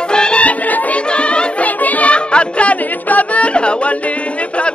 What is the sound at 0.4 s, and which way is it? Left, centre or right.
Music, left.